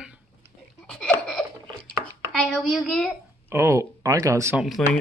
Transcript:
I hope you get it. Oh, I got something.